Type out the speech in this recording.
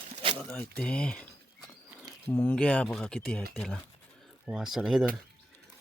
बघा इथे मुंग्या बघा किती आहेत त्याला वासाला. हे धर.